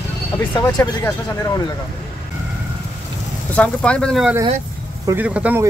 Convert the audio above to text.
अभी 6:15 बजे के आसपास अंधेरा होने लगा। तो शाम के 5 बजने वाले हैं, फुल्की तो ख़त्म हो गई।